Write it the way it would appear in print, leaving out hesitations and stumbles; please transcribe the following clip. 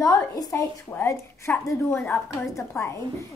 No SH word, shut the door and up goes the plane.